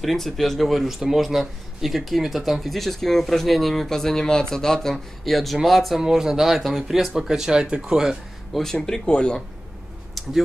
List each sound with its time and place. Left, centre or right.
0.0 s speech: centre
8.5 s speech: centre
8.8 s speech: centre